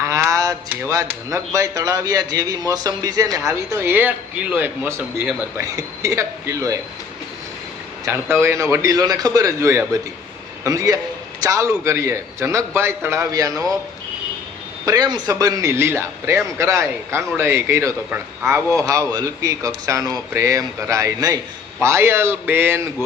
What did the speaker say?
આ જેવા જનકભાઈ તળાવિયા જેવી મોસંબી છે ને, આવી તો 1 કિલો એક મોસંબી છે મારા ભાઈ, 1 કિલો એક. જાણતા હોય એના વડીલોને ખબર જ હોય આ બધી, સમજી ગયા? ચાલુ કરીએ જનકભાઈ તળાવિયાનો પ્રેમ સંબંધની લીલા. પ્રેમ કરાય, કાનુડાએ કર્યો તો, પણ આવો હાવ હલકી કક્ષાનો પ્રેમ કરાય નહીં. પાયલબેન.